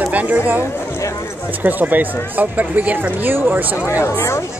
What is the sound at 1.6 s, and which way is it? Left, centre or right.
Speech, right.